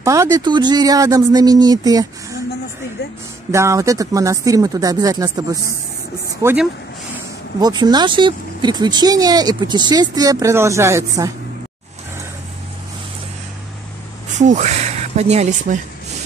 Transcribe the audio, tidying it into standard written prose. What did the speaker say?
Водопады тут же рядом знаменитые. Вон монастырь, да? Да, вот этот монастырь, мы туда обязательно с тобой сходим. В общем, наши приключения и путешествия продолжаются. Фух, поднялись мы.